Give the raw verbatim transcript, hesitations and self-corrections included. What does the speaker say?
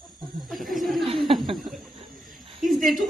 Is there two?